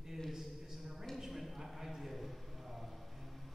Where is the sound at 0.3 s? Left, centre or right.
Centre.